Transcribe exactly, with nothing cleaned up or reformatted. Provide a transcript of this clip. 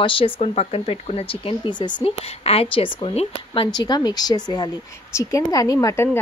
Wash చేసుకొని పక్కన పెట్టుకున్న చికెన్ పీసెస్ని యాడ్ చేసుకొని మంచిగా మిక్స్ చేసేయాలి. చికెన్ కానీ మటన్.